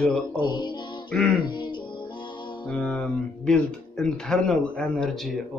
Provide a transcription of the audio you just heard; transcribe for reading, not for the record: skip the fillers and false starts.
Of build internal energy.